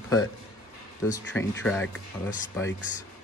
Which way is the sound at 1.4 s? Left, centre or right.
Centre.